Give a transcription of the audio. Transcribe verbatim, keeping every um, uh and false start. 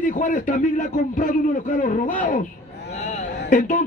Juárez también le ha comprado uno de los carros robados. Entonces,